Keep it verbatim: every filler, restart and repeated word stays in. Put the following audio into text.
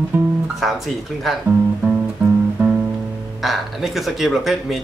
สาม สี่ครึ่งขั้น อ่าอันนี้คือสเกลประเภท